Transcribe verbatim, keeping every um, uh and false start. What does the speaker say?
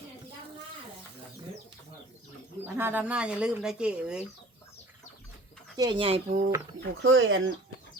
มันหาดำหน้าอย่าลืมนะเจ๊เอ้ย เจ๊ใหญ่ผู้ผู้เคยอัน